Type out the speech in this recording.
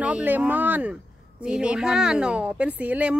อฟเลมอน มีอยู่ 5 หน่อเป็นสีเลม